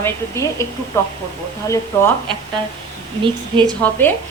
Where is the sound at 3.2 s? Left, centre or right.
Centre.